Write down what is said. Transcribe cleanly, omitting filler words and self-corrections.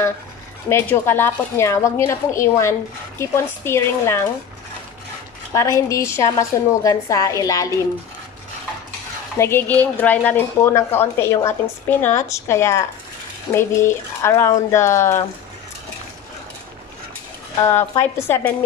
Medyo kalapot niya, wag nyo na pong iwan. Keep on stirring lang para hindi siya masunugan sa ilalim. Nagiging dry na rin po ng kaunti yung ating spinach, kaya maybe around 5 to 7.